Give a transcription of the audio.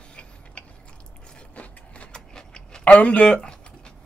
아, 여러분들.